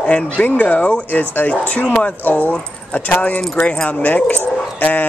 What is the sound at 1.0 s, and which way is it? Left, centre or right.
Speech, left.